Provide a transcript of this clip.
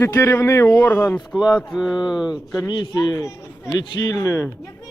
Керівний орган, склад комісії, лічильної.